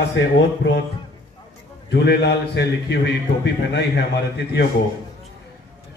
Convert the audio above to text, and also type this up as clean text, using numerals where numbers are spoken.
से ओत प्रोत झूलेलाल से लिखी हुई टोपी पहनाई है हमारे अतिथियों को।